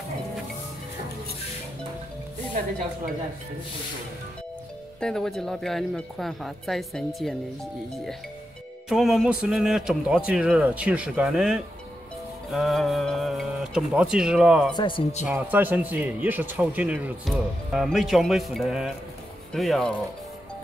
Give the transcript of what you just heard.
等着我去老表演你们看下宰牲节的意义。是我们穆斯林的重大节日，情时间的，重大节日了。宰牲节啊，宰牲节也是朝觐的日子，每家每户的都要。